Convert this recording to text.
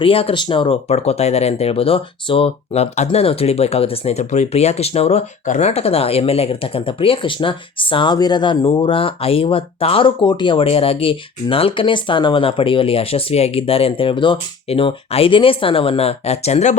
ಪ್ರಿಯಾ ಕೃಷ್ಣ ಅವರು ಪಡ್ಕೋತಾ ಇದ್ದಾರೆ ಅಂತ ಹೇಳ್ಬೋದು. ಸೊ ಅದನ್ನ ನಾವು ತಿಳಿಬೇಕಾಗುತ್ತೆ ಸ್ನೇಹಿತರೆ. ಪ್ರಿಯಾ ಕೃಷ್ಣ ಅವರು ಕರ್ನಾಟಕದ MLA ಆಗಿರ್ತಕ್ಕಂಥ ಪ್ರಿಯಾ ಕೃಷ್ಣ 1156 ಕೋಟಿಯ ಒಡೆಯರಾಗಿ ನಾಲ್ಕನೇ ಸ್ಥಾನವನ್ನು ಪಡೆಯುವಲ್ಲಿ ಯಶಸ್ವಿಯಾಗಿದ್ದಾರೆ ಅಂತ ಹೇಳ್ಬೋದು. ಇನ್ನು ಐದನೇ ಸ್ಥಾನವನ್ನು ಚಂದ್ರ.